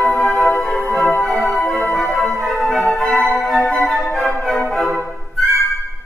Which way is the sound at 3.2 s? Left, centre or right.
Left.